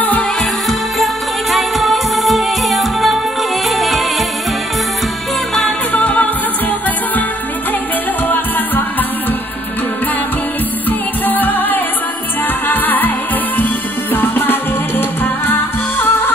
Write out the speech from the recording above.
รักพี่ไข่น้อยเดียวนะพี่ พี่มาไม่บอกก็เชื่อก็ชวนไม่ไทยไม่ลวงมันหวังบาง อยู่มามีไม่เคยสนใจ หล่อมาเลยเลยตา